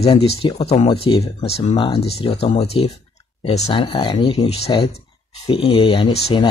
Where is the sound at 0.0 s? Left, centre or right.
Left.